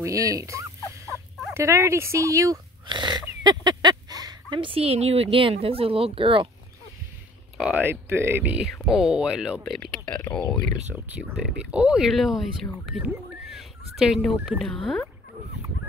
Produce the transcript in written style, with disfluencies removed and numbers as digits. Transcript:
Sweet. Did I already see you? I'm seeing you again. This is a little girl. Hi, baby. Oh, I love baby cat. Oh, you're so cute, baby. Oh, your little eyes are open. Starting to open up.